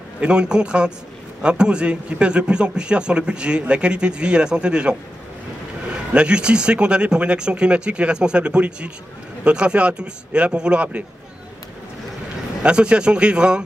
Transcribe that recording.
Et non une contrainte imposée qui pèse de plus en plus cher sur le budget, la qualité de vie et la santé des gens. La justice sait condamner pour une action climatique les responsables politiques. Notre affaire à tous est là pour vous le rappeler. Association de riverains,